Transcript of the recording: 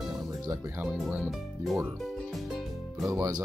Can't remember exactly how many were in the order. But otherwise,